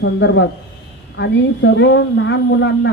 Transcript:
संदर्भात आणि सर्व लहान मुलांना.